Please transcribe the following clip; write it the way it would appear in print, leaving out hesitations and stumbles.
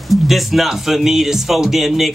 This not for me, this for them niggas.